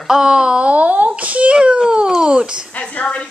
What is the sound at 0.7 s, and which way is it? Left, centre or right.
Speech, right.